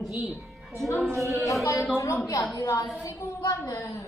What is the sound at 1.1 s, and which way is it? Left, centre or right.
Speech, right.